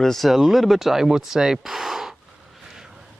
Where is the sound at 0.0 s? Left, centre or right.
Centre.